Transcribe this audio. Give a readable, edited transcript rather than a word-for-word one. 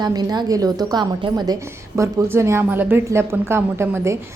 आम्ही ना गेलो होतो कामोठ्यामध्ये. भरपूर जणी आम्हाला भेटल्या पण कामोठ्यामध्ये.